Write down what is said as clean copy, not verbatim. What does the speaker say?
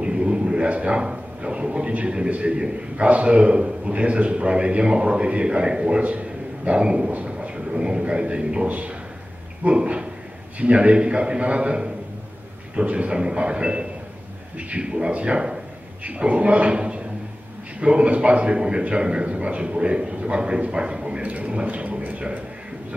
Lucrurile astea, le-au socotit ce este meserie, ca să putem să supraveghem aproape fiecare colț, dar nu poți să faci, pentru că în momentul în care te-ai întors. Bun. Signaletica prima dată, tot ce înseamnă parcări, deci circulația, și pe urmă spațiile comerciale în care se face proiectul, se fac proiect spații comerciale, nu numai comerciale. Se